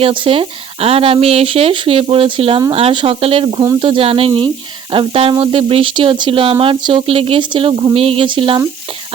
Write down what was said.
গেছে। আর আমি এসে শুয়ে পড়েছিলাম। আর সকালের ঘুম তো জানেনই, আর তার মধ্যে বৃষ্টি হচ্ছিল, আমার চোখ লেগে এসেছিলো, ঘুমিয়ে গেছিলাম।